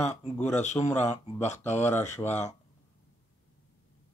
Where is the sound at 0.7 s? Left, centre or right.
Centre.